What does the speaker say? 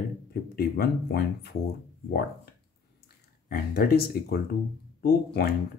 51.4 watt, and that is equal to 2.